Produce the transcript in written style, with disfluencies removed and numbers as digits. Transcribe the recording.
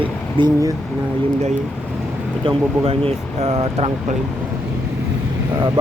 Venue na Hyundai. Ito ang bubuga niya is trunk plate.